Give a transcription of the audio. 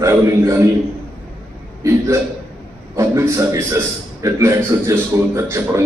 Travelling కానీ, ఇతర public services ఎట్లా యాక్సెస్ చేసుకోవాలి చెప్పడం.